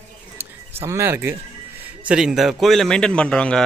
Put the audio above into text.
செம்மையாக இருக்குது. சரி, இந்த கோவிலை மெயின்டைன் பண்ணுறவங்க.